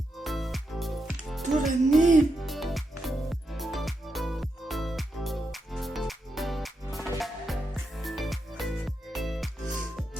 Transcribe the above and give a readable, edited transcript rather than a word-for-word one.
Dur annem.